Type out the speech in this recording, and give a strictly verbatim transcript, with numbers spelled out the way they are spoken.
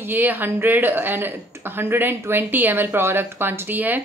ये hundred and hundred and twenty M L product quantity है।